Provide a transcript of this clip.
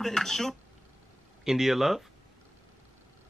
India Love?